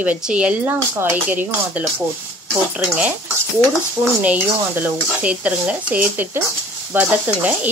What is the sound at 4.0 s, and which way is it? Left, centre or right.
Speech, centre.